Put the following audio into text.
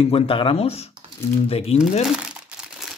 50 gramos de Kinder.